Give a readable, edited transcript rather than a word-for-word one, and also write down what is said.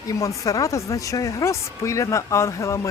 І Монсеррат означає розпилена ангелами.